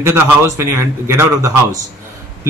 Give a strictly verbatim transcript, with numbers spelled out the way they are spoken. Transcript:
Enter the house, when you get out of the house.